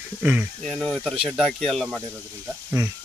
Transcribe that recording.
ಏನು ಈ ಥರ ಶೆಡ್ ಹಾಕಿ ಎಲ್ಲ ಮಾಡಿರೋದ್ರಿಂದ.